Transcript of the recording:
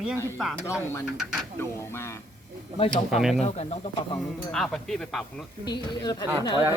นี่ยัง13 กล้องมันโด่มา ไม่สองฝั่งไม่เท่ากันต้องปรับฝั่งนู้นด้วย อ้าวไปพี่ไปปรับของนู้น เออแผ่นนี้นะ